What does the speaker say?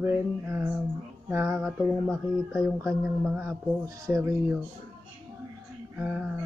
Nakakatuwang makita yung kanyang mga apo, si Sir Rio.